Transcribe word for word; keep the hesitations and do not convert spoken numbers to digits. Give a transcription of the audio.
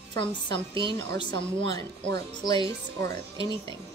From something or someone or a place or anything.